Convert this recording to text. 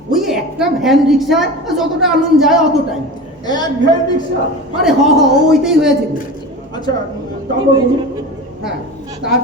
ওই একটা ভ্যান রিক্সায় যতটা আনন্দ যায় অতটাই। এক ভ্যান রিক্সা? আরে হ হ, ওইটাই হয়ে যাবে। আচ্ছা, তারপর বলুন। হ্যাঁ। তার।